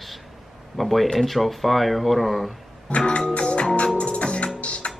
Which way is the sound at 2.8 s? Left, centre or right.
Left.